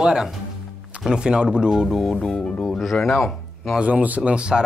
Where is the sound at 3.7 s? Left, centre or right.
Right.